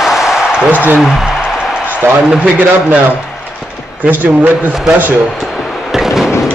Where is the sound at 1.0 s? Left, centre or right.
Centre.